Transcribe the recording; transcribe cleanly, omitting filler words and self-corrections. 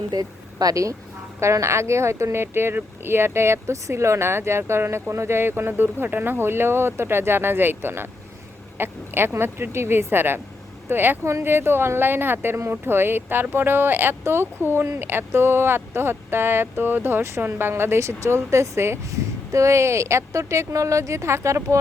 শুনতে পারি। কারণ আগে হয়তো নেটের ইয়াটা এত ছিল না, যার কারণে কোনো জায়গায় কোনো দুর্ঘটনা হইলেও অতটা জানা যাইতো না, একমাত্র টিভি ছাড়া। তো এখন যেহেতু অনলাইন হাতের মুঠোয়, তারপরেও এত খুন, এত আত্মহত্যা, এত ধর্ষণ বাংলাদেশে চলতেছে। তো এত টেকনোলজি থাকার পর।